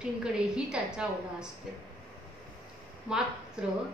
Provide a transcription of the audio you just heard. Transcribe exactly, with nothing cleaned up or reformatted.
गोष्टींकडेही त्याचा ओढा असतो. मात्र.